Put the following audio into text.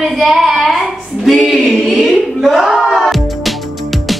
Presents D Vlog!